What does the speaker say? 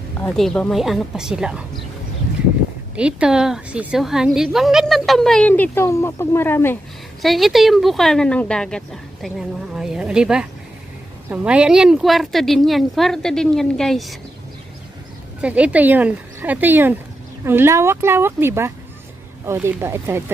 O, diba may ano pa sila. Oh. Dito, si Suhan. Di ba ang gandang tambayan dito pag marami. So, ito yung bukana ng dagat. Ah, tingnan mo. Oh, diba? Tambayan yan, kwarto din yan. Kwarto din yan, guys. So, ito yon. Ito yon. Ang lawak-lawak, diba? O, diba? Ito.